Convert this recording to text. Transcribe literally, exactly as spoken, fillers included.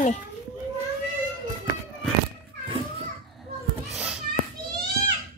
Nih.